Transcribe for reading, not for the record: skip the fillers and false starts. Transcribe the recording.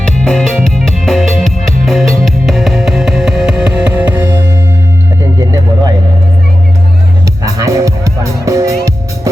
ใจเย็นๆ ได้บัวลอย หาหาจะก่อน